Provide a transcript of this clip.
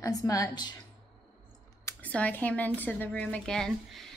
As much. So I came into the room again.